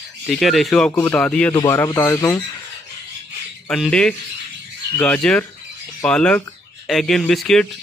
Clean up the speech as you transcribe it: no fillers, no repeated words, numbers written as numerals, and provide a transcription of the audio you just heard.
ठीक है, रेशियो आपको बता दी है, दोबारा बता देता हूँ। अंडे, गाजर, पालक, egg and biscuit.